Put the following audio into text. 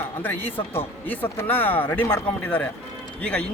ಅಂದರೆ ಈ ಸೊತ್ತನ್ನ ರೆಡಿ ಮಾಡ್ಕೊಂಬಿಟ್ಟಿದ್ದಾರೆ ಈಗ.